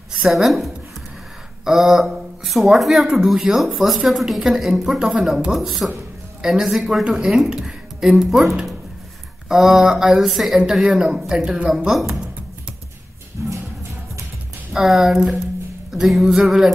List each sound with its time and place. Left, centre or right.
0.3 s speech: centre
9.5 s speech: centre
13.4 s music: right
14.7 s speech: centre